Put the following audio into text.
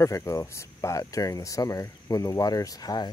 Perfect little spot during the summer when the water's high.